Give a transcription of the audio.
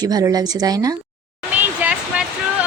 ভালো লাগছে, তাই না? আমি জাস্ট মাত্র।